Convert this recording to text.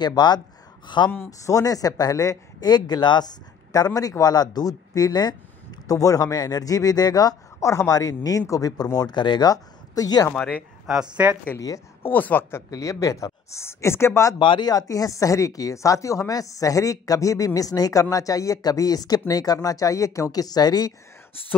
के बाद हम सोने से पहले एक गिलास टर्मरिक वाला दूध पी लें तो वो हमें एनर्जी भी देगा और हमारी नींद को भी प्रमोट करेगा। तो ये हमारे सेहत के लिए उस वक्त तक के लिए बेहतर। इसके बाद बारी आती है सहरी की। साथियों, हमें सहरी कभी भी मिस नहीं करना चाहिए, कभी स्किप नहीं करना चाहिए, क्योंकि सहरी।